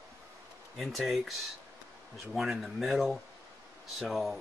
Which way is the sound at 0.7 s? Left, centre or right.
Centre.